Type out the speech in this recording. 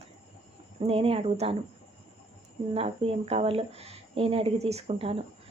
నేనే అడుగుతాను. నాకు ఏం కావాలో నేనే అడిగి తీసుకుంటాను.